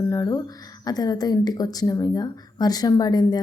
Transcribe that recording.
ఉన్నాడు. ఆ తర్వాత ఇంటికి వచ్చినాం. ఇక వర్షం పడింది.